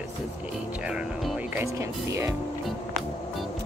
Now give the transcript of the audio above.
This is H. I don't know. You guys can't see it.